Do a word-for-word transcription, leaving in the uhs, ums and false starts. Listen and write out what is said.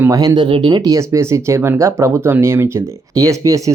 మహేందర్ రెడ్డిని టీఎస్పీఎస్సీ చైర్మన్గా ప్రభుత్వం నియమించింది. టీఎస్పీఎస్సీ.